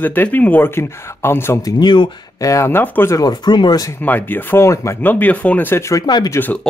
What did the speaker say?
That they've been working on something new, and now of course there are a lot of rumors. It might be a phone, it might not be a phone, etc. It might be just an